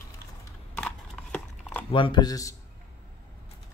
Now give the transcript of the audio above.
One pieces.